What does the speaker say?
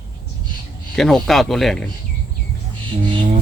เขียน69ตัวแรกเลย อืม